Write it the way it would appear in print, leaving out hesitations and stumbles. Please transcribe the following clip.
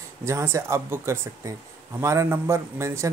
जहां से आप बुक कर सकते हैं। हमारा नंबर मेंशन।